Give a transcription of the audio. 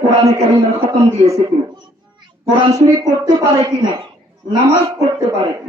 কোরআনে কারীমের খতম দিয়েছে কিনা, কোরআন শরীফ পড়তে পারে কিনা, নামাজ পড়তে পারে কিনা।